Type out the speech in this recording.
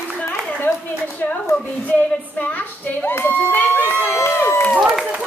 Tonight and opening the show will be David Smash. David is a tremendously versatile.